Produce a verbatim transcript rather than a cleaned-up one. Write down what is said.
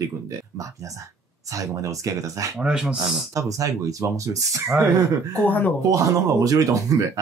いくんで、まあ皆さん、最後までお付き合いください。お願いします。あの、多分最後が一番面白いです。はい。後半の方が後半の方が面白いと思うんで。